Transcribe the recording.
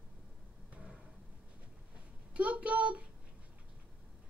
Klop, klop.